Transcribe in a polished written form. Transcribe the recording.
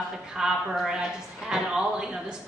The copper, and I just had all, you know, this